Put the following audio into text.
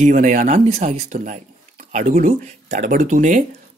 జీవనయానాన్ని సాగిస్తున్నాయి. అడుగులు తడబడుతూనే.